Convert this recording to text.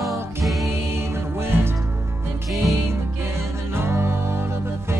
Came and went and came again, and all of the